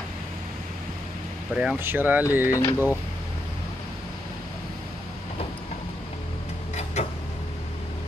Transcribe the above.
Прям вчера ливень был.